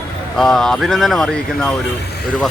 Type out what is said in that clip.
അഭിനന്ദനം അറിയിക്കുന്ന ഒരു.